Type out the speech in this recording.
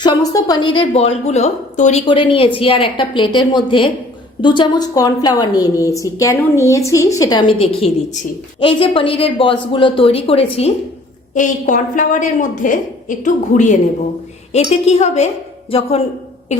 সমস্ত পনিরের বলগুলো তৈরি করে নিয়েছি আর একটা প্লেটের মধ্যে 2 চামচ কর্নফ্লাওয়ার নিয়ে নিয়েছি। কেন নিয়েছি সেটা আমি দেখিয়ে দিচ্ছি। এই যে পনিরের বলসগুলো তৈরি করেছি, এই কর্নফ্লাওয়ারের মধ্যে একটু ঘুরিয়ে নেব। এতে কি হবে, যখন